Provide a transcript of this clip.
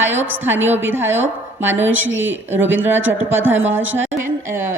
স্থানীয় বিধায়ক মাননীয় শ্রী রবীন্দ্রনাথ চট্টোপাধ্যায় মহাশয়।